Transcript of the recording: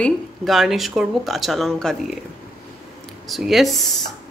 Garnish করব কাঁচা লঙ্কা দিয়ে। So yes.